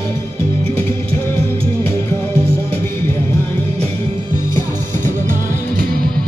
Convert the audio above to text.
You can turn to, 'cause I'll be behind you, just to remind you.